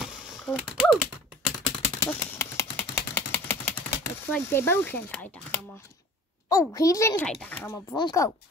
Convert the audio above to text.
Cool. Ooh. Looks like they're both inside the hammer. Oh, he's inside the hammer, Bronco.